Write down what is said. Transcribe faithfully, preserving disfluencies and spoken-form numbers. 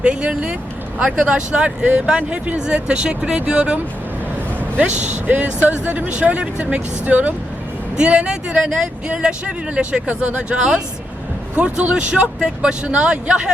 Belirli. Arkadaşlar, ben hepinize teşekkür ediyorum ve sözlerimi şöyle bitirmek istiyorum. Direne direne, birleşe birleşe kazanacağız. Kurtuluş yok tek başına, ya.